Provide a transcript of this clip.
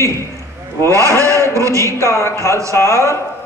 واہگرو جی کا خالصہ۔